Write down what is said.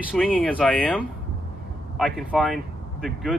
Swinging as I am, I can find the good